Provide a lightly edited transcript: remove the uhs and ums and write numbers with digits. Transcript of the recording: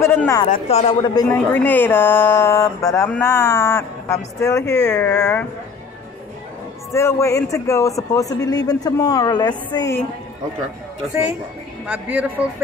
It or not, I thought I would have been in Grenada, but I'm not. I'm still here. Still waiting to go. Supposed to be leaving tomorrow. Let's see. Okay. That's See? No problem. My beautiful face.